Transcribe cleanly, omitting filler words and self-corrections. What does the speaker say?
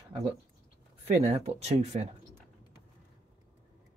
I've got thinner, but too thin.